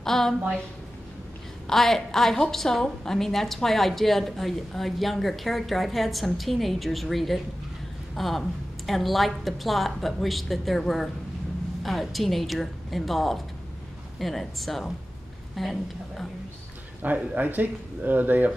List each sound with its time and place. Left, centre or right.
0.0 s a woman's voice: centre
1.7 s a woman's voice: centre
17.0 s speech: right